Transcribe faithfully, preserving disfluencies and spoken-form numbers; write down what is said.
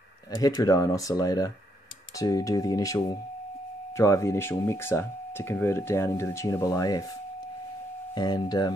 A heterodyne oscillator to do the initial, drive the initial mixer to convert it down into the tunable I F. And um,